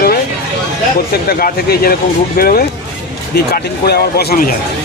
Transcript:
প্রত্যেকটা গা থেকে যেরকম রুট বেরোবে, দিয়ে কাটিং করে আবার বসানো যায়।